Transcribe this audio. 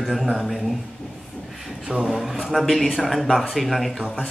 Lugar namin. So, mabilis ang unboxing lang ito kasi.